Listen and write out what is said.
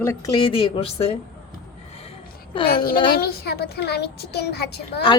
এগুলো ক্লে দিয়ে করছে। এবার আমি সর্বপ্রথম আমি চিকেন ভাজবো। আর।